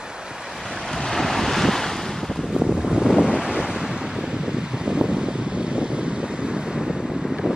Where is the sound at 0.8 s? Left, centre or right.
Centre.